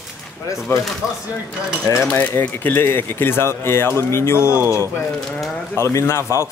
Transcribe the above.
Parece que é só assim, cara. É, mas é aqueles alumínio. Tipo, alumínio naval.